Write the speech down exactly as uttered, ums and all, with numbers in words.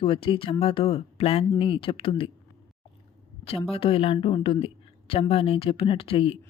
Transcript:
వచ్చి చంబాతో ప్లాన్ని చెప్తుంది. చంబాతో ఇలా అంటూ ఉంటుంది, చంబా నేను చెప్పినట్టు చెయ్యి.